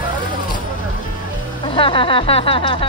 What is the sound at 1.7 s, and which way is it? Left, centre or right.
Speech, left.